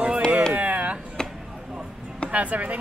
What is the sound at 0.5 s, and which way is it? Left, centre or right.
Chop, right.